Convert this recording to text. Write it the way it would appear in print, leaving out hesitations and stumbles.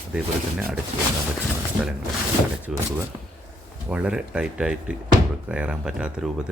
അതേപോലെ തന്നെ അടച്ചു വെക്കാൻ പറ്റുന്ന സ്ഥലങ്ങളൊക്കെ അടച്ചു വെക്കുക. വളരെ ടൈറ്റായിട്ട് കയറാൻ പറ്റാത്ത രൂപത്തിൽ.